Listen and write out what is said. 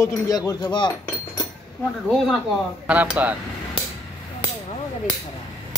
নতুন বিয়ে করছে বা। খারাপ কার? আমাদেরই খারাপ।